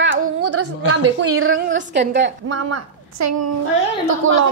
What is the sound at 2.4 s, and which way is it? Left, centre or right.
A woman's voice, right.